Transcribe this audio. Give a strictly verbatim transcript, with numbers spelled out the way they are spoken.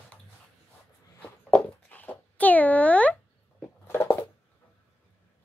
Two.